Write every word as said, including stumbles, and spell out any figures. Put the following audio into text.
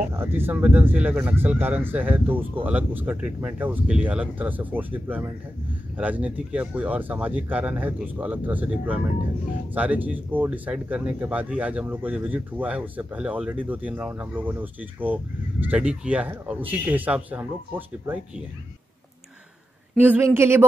अति संवेदनशील अगर नक्सल कारण से है तो उसको अलग उसका ट्रीटमेंट है, उसके लिए अलग तरह से फोर्स डिप्लॉयमेंट है। राजनीतिक या कोई और सामाजिक कारण है तो उसको अलग तरह से डिप्लॉयमेंट है। सारे चीज़ को डिसाइड करने के बाद ही आज हम लोग को जो विजिट हुआ है, उससे पहले ऑलरेडी दो तीन राउंड हम लोगों ने उस चीज़ को स्टडी किया है और उसी के हिसाब से हम लोग फोर्स डिप्लॉय किए हैं। न्यूज़ विंग के लिए।